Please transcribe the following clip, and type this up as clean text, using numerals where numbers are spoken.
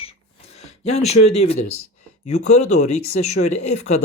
Yani şöyle diyebiliriz. Yukarı doğru x'e şöyle f kadar.